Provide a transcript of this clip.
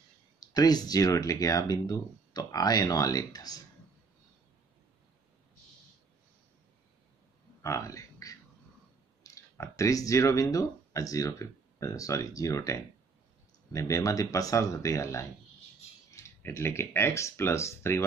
30 0 એટલે કે આ બિંદુ, તો આ એનો આલેખ થશે. આ આલેખ, આ 30 0 બિંદુ, આ 0, સોરી, 0 10 ને બેમાંથી પસાર થતી આ લાઈન, એટલે કે x plus three.